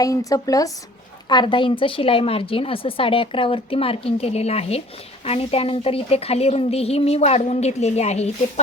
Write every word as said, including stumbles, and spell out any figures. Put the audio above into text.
Inch plus अर्धा inch शिलाई margin असं साडे अकरावरती मार्किंग केलेलं आहे. आणि त्यानंतर इथे खाली रुंदी ही मी वाढवून घेतलेली आहे. इथे.